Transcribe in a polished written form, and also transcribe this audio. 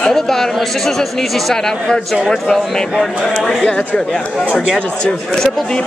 Double bottomless. This was just an easy side out card, so it worked well in mainboard. Yeah, that's good, yeah. For gadgets too. Triple deep.